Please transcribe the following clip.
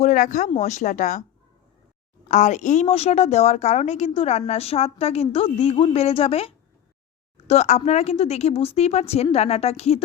করে রাখা মশলাটা। আর এই মশলাটা দেওয়ার কারণে কিন্তু রান্নার স্বাদটা কিন্তু দ্বিগুণ বেড়ে যাবে। তো আপনারা কিন্তু দেখে বুঝতেই পারছেন রান্নাটা খেতে।